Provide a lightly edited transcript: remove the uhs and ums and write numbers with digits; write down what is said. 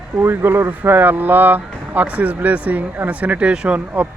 We glorify Allah, ask His blessing and sanitation of.